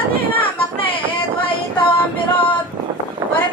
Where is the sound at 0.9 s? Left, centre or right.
Left.